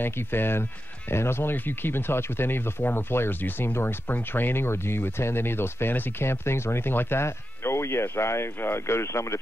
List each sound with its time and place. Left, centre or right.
0.0 s speech: left